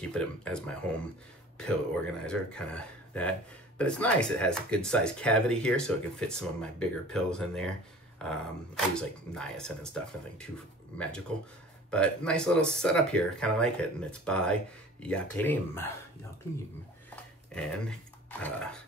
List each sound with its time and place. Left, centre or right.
0.0 s speech: centre
2.2 s speech: centre
17.1 s a sound: centre
18.4 s speech: centre